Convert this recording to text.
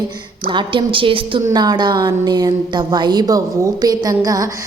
నాట్యం చేస్తున్నాడా అనేంత వైభవోపేతంగా.